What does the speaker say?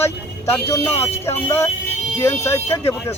তার জন্য আজকে আমরা ডিএম সাহেবকে ডেপুটেশন।